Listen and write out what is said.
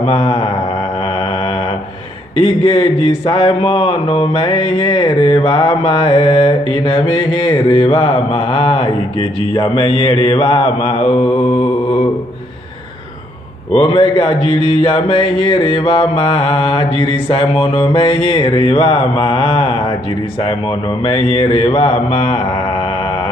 Ama. Ị ga-eji Simon mee ihe ịrịba ama. E ị na-eme ihe ịrịba ama, ị ga-eji ya mee ihe ịrịba ama o. Omega jiri ya mee ihe ịrịba ama, jiri Simon mee ihe ịrịba ama, jiri Simon mee ihe ịrịba ama.